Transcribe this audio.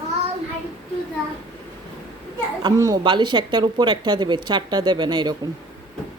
আম্মু বালিশ একটার উপর একটা দেবে, চারটা দেবে না এরকম।